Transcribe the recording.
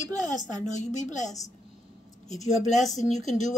Blessed. I know you be blessed. If you're blessed, then you can do